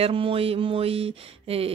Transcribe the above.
Muy, muy.